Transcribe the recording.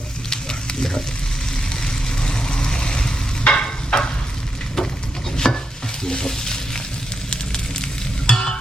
นี่นะครับ นี่นะครับ